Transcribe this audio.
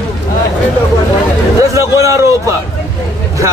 Sesina kuona ropa.